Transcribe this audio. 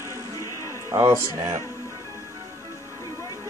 Oh, snap.